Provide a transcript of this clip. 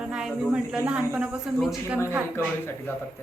नाही, मी म्हटलं लहानपणापासून मी चिकन खात नाही. रिकव्हरीसाठी जातात.